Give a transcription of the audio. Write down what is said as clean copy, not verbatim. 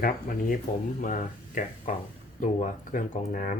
ครับวันนี้ผมมาแกะกล่องตัวเครื่องกรองน้ำ